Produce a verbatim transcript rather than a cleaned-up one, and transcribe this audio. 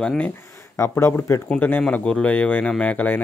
ఇవన్నీ అప్పుడప్పుడు పెట్టుకుంటేనే మన గొర్రెలు ఏవైనా మేకలైనా.